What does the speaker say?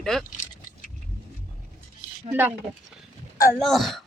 അല്ലോ.